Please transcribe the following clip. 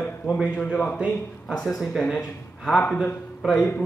Um ambiente onde ela tem acesso à internet rápida para ir para